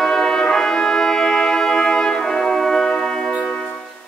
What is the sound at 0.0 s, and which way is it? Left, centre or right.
Brass instrument, centre.